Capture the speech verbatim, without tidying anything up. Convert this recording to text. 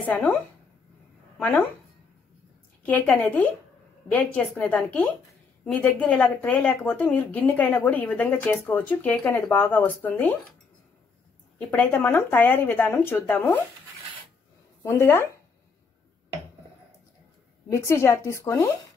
చేశాను. మనం కేక్ అనేది బేక్ చేసుకునేదానికి మీ దగ్గర ఇలాగ ట్రే లేకపోతే మీరు గిన్నెకైనా కూడా ఈ విధంగా చేసుకోవచ్చు. కేక్ అనేది బాగా వస్తుంది. ఇప్పుడైతే మనం తయారీ విధానం చూద్దాము. ముందుగా మిక్సీ జార్ తీసుకొని.